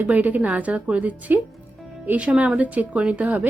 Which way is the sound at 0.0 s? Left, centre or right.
Right.